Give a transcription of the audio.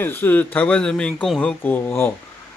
也是台湾人民共和国。